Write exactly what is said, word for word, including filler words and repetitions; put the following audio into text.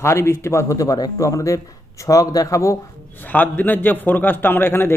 ভারী বৃষ্টিপাত হতে পারে। একটু আপনাদের ছক দেখাবো। সাত দিনের যে ফোরকাস্টটা আমরা এখানে।